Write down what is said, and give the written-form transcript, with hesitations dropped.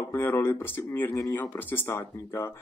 Úplně roli prostě umírněnýho prostě státníka.